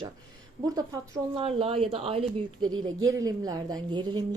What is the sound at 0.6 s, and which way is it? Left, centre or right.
A woman's voice, centre.